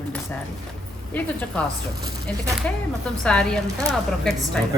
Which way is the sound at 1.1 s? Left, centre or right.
Centre.